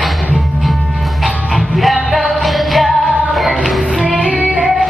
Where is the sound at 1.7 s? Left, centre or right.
Centre.